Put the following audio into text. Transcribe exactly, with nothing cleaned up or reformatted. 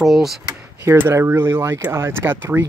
Controls here that I really like. Uh, it's got three.